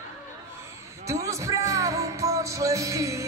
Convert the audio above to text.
Tú správu pošlem.